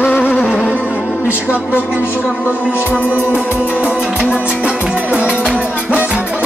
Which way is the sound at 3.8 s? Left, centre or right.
Centre.